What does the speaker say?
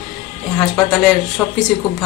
এই হাসপাতালের সব কিছুই খুব।